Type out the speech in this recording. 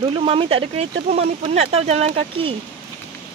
Dulu Mami tak ada kereta pun Mami penat tahu jalan kaki.